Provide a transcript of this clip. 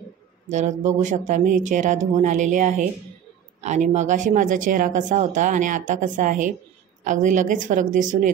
जर बघू शकता, मी चेहरा धुवून आलेले आहे आणि मगाशी माझा चेहरा कसा होता आणि आता कसा आहे, अगदी लगेच फरक दिसून येतो.